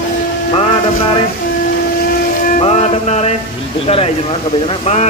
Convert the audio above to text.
Madhav Narayan, Madhav Narayan, Buka rai jima sabai jana. Ma.